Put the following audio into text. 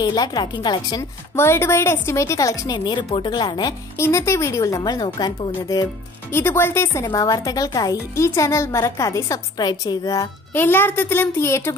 Kerala tracking collection, world wide estimate collection എന്നീ റിപ്പോർട്ടുകളാണ് ഇന്നത്തെ വീഡിയോയിൽ നമ്മൾ നോക്കാൻ പോകുന്നത്. ഇതുപോലത്തെ സിനിമാ വാർത്തകൾക്കായി ഈ ചാനൽ മറക്കാതെ സബ്സ്ക്രൈബ് ചെയ്യുക. എല്ലാ അർത്ഥത്തിലും തിയേറ്റർ.